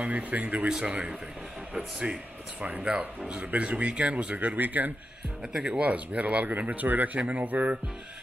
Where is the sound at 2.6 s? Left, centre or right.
Right.